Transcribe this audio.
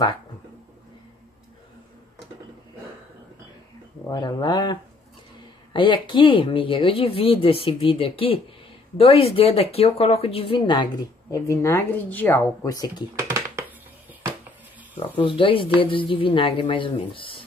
Vácuo. Bora lá. Aí aqui, amiga, eu divido esse vidro aqui. Dois dedos aqui eu coloco de vinagre. É vinagre de álcool esse aqui. Coloco uns dois dedos de vinagre, mais ou menos.